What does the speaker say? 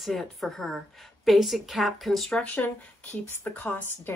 That's it for her. Basic cap construction keeps the cost down.